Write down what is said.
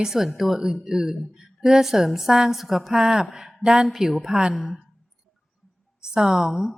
ส่วนตัวอื่นๆ เพื่อเสริมสร้างสุขภาพด้านผิวพรรณ 2.